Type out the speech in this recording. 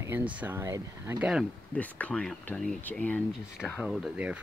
Inside, I got them this clamped on each end just to hold it there.